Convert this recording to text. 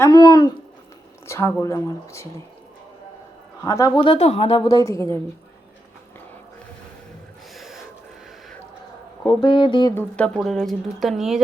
এমন ছাগল আমার ছেলে, হাঁদা বোদা তো হাঁদা বোদাই থেকে যাবে। কবে দিয়ে দুধটা পড়ে রয়েছে, দুধটা নিয়ে।